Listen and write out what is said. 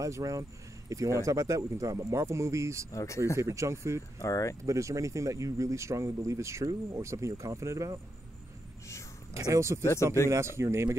Lives around. If you don't want to talk about that, we can talk about Marvel movies or your favorite junk food. All right. But is there anything that you really strongly believe is true or something you're confident about? Can I also fist bump you and ask your name again?